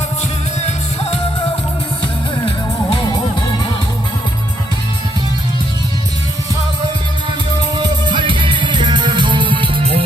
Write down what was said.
같이 살아온 세월 사랑하며 살기에도.